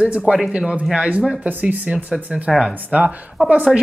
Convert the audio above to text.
R$ 249 e vai até 600, 700 reais, tá? Uma passagem